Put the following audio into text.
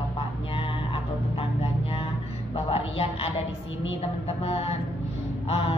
Bapaknya atau tetangganya bahwa Rian ada di sini, teman-teman.